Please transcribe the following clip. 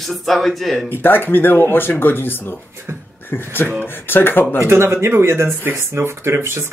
Przez cały dzień. I tak minęło 8 godzin snu. No. Czekał na I to nawet nie był jeden z tych snów, w którym wszystko